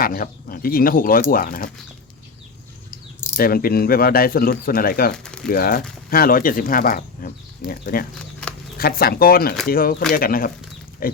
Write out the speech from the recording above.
ทนะครับที่จริงนะ600กว่านะครับ แต่มันเป็นแบบว่าได้ส่วนลดส่วนอะไรก็เหลือ575บาทนะครับเนี่ยตัวเนี้ย คัดสามก้อนน่ะที่เขาเรียกกันนะครับไอ